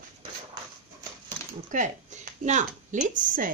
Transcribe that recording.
Okay, now let's say